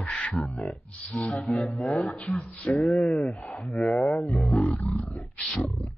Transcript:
Za domaćicu. O, hvala. Merila. Samo.